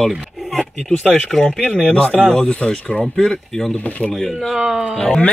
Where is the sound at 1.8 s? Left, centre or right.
Left.